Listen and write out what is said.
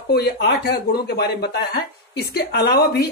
आपको ये 8 गुणों के बारे में बताया है। इसके अलावा भी।